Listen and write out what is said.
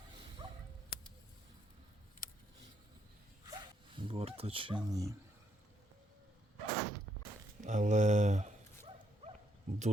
Варто чи ні. Але.